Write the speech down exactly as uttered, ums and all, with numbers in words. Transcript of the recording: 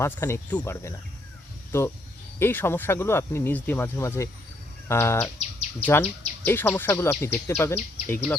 মাঝখানে একটু বাড়বে না। তো এই সমস্যাগুলো আপনি নিচ দিয়ে মাঝে মাঝে যান, এই সমস্যাগুলো আপনি দেখতে পাবেন। এইগুলো।